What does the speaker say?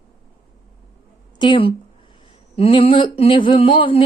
Тим невимовним.